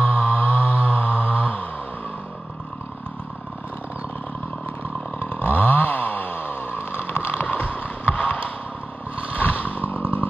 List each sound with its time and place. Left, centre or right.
0.0 s music: left
5.2 s chainsaw: left
7.4 s a sound: left
9.3 s chainsaw: left